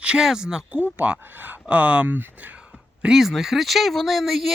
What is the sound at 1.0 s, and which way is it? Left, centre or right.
Speech, right.